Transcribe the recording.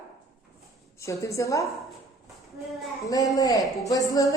Що ти взяла? Лелеку. Без лелеки.